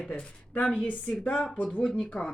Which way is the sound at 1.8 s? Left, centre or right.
Left.